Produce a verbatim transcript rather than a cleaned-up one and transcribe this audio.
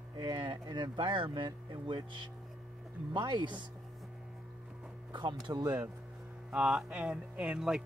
a, an environment in which mice come to live. Uh, and, and like